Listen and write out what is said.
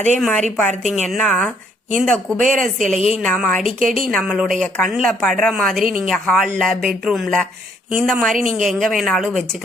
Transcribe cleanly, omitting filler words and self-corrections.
அதே மாதிரி பார்த்தீங்கன்னா இந்த குபேர சிலையை நாம் அடிக்கடி நம்மளுடைய கண்ணில் படுற மாதிரி நீங்கள் ஹாலில், பெட்ரூமில் இந்த மாதிரி நீங்கள் எங்கே வேணாலும் வச்சுக்கலாம்.